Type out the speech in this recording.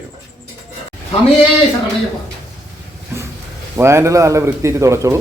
വായന്റെ നല്ല വൃത്തിയായിട്ട് തുടച്ചോളൂ.